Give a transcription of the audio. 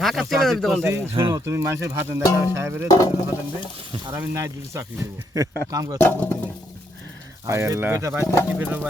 ঢাকা চলে যাবে দোকানদার। শোনো, তুমি মানুষের ভাত দেখা সাহেবের ভাত আনবে, আর আমি নাইট ডিউটি চাকরি করবো, কাম করতে বুদ্ধি নেই। হায় আল্লাহ। বেটা বাড়িতে কি বেটা।